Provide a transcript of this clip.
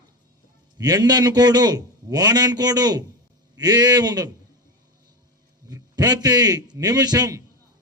ఎండ అనుకోడు, వాన అనుకోడు, ఏముండదు. ప్రతి నిమిషం.